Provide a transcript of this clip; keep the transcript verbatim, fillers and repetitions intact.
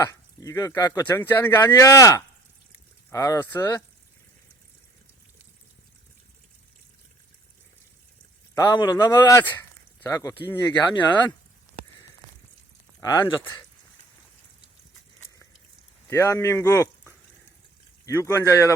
이것 갖고 정치하는 게 아니야. 알았어? 다음으로 넘어가자. 자꾸 긴 얘기하면 안 좋다. 대한민국 유권자 여러분.